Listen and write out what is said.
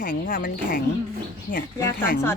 ข็งค่ะ มันแข็ง เนี่ยมันแข็ง